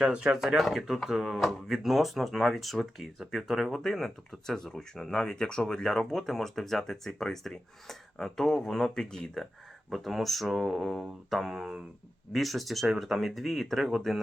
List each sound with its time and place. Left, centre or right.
0.0 s speech: right
0.3 s speech: centre
9.9 s speech: centre